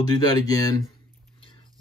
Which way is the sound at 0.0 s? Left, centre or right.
Centre.